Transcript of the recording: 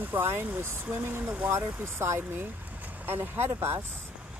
Brian was swimming in the water beside me, and ahead of us,